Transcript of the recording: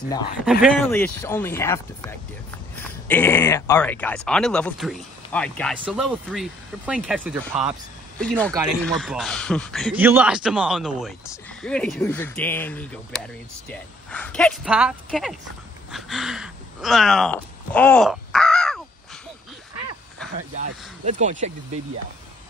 Not. Apparently, it's just only half defective. Yeah. All right, guys, on to level 3. All right, guys, so level 3, you're playing catch with your pops, but you don't got any more balls. You lost them all in the woods. You're going to use your dang ego battery instead. Catch, Pop, catch. Oh, oh, ow. All right, guys, let's go and check this baby out.